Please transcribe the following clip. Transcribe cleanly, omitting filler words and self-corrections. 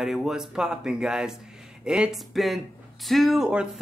It was popping, guys. It's been 2 or